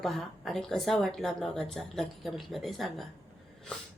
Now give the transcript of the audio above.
पहा आणि कसा वाटला ब्लॉगाचा नक्की कमेंट्समध्ये सांगा.